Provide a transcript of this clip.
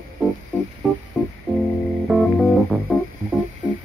(no speech)